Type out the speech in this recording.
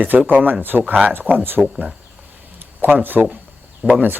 ที่สุดของมันสุขะ ความสุขนะ ความสุขบ่แม่น